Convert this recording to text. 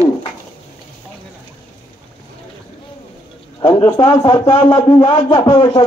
ہندوستان سرکار لا دیو یاد جقپا۔